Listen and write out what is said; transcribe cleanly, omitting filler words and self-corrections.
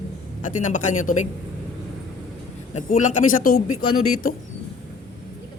At tinambakan yung tubig. Nagkulang kami sa tubig kung ano dito.